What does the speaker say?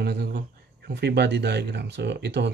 Yung free body diagram. So, ito.